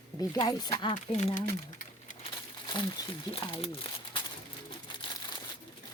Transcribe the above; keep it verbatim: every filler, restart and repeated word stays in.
Bigay sa akin ng M C G I.